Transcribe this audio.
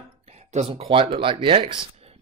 Doesn't quite look like the X.